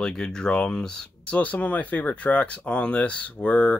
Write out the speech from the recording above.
Really good drums. So some of my favorite tracks on this were